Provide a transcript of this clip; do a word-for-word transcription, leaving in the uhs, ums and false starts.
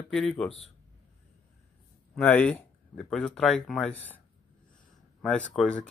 É perigoso. Aí, depois eu trago mais, mais coisa aqui.